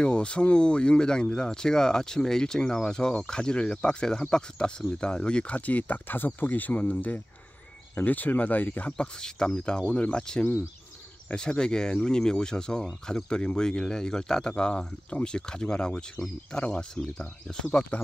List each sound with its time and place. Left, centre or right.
0.0 s speech: left
8.9 s speech: centre
16.2 s speech: left
16.5 s speech: centre